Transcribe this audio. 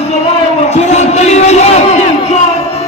Chirag.